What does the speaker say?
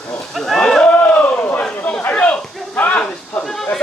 달려! 가!